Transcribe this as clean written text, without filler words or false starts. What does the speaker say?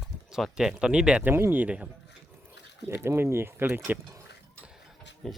สอดแจกตอนนี้แดดยังไม่มีเลยครับ แดดยังไม่มีก็เลยเก็บ